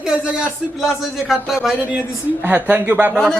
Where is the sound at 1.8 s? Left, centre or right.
Centre.